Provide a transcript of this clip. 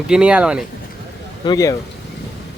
ધમકી નહીં આલવાની. શું કેવું?